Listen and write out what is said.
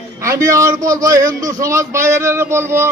আমি আর বলবো, হিন্দু সমাজ বাইরে বলবো।